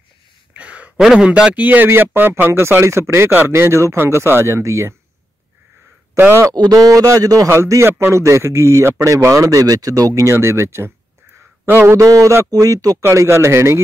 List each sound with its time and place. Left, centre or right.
0.6 s a sound: centre
0.9 s a man's voice: centre; by 4.9 s right
6.1 s a man's voice: right
6.6 s a man's voice: right
7.4 s a man's voice: right
9.6 s a man's voice: right
10.3 s a man's voice: right
12.1 s a man's voice: right
13.0 s a man's voice: right